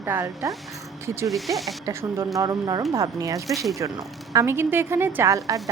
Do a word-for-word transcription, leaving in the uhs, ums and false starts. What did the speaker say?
ডালটা খিচুড়িতে একটা সুন্দর নরম নরম ভাব নিয়ে আসবে, সেই জন্য আমি কিন্তু এখানে চাল আর।